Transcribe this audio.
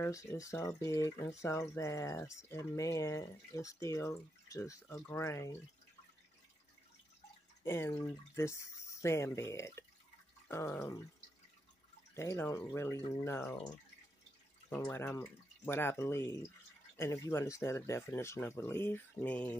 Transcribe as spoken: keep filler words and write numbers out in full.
Is so big and so vast, and man is still just a grain in this sandbed. Um, they don't really know from what I'm, what I believe. And if you understand the definition of belief means.